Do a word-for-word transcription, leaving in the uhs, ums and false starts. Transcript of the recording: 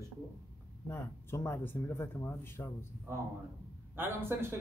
نه، چون مدرسه می‌رفت احتمالاً بیشتر بازی. آره. الان سنش خیلی.